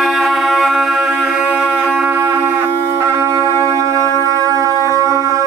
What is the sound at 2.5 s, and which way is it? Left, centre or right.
Music, right.